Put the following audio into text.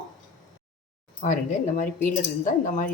பாருங்கள், இந்த மாதிரி பீலர் இருந்தால் இந்த மாதிரி.